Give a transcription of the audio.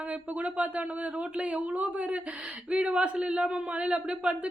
இப்போ கூட பார்த்தா ஆண்டவரே, ரோட்டில் எவ்வளோ பேர் வீடு வாசல் இல்லாமல் மழையில் அப்படியே படுத்து.